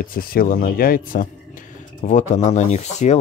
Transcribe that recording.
Села на яйца. Вот она на них села.